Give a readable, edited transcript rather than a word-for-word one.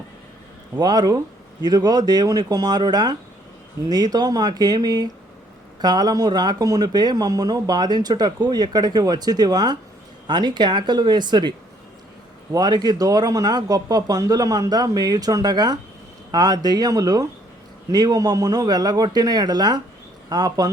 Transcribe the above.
వారు, ఇదిగో దేవుని కుమారుడా, నీతో మాకేమి? కాలము రాకమునుపే మమ్మును బాధించుటకు ఇక్కడికి వచ్చితివా అని కేకలు వేసిరి. వారికి దూరమున గొప్ప పందుల మంద మేయుచుండగా ఆ దెయ్యములు, నీవు మమ్మును వెళ్ళగొట్టిన ఎడల ఆ